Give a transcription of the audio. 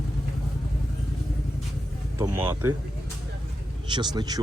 Томати. Чесночок.